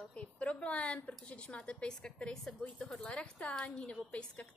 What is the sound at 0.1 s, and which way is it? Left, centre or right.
A woman's voice, left.